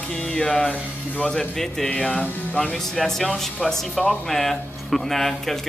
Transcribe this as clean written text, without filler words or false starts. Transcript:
Qui doit être vite et dans la musculation, je suis pas si fort, mais on a quelques